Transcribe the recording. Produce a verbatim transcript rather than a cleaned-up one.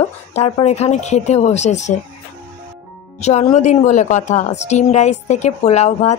তারপর এখানে খেতে বসেছে। জন্মদিন বলে কথা, স্টিম রাইস থেকে পোলাও ভাত।